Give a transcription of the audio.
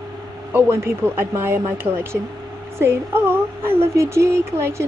Or when people admire my collection, saying, oh, I love your GA collection.